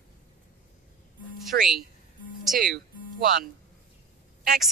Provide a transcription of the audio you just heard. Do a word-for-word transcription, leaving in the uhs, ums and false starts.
Three, two, one. X.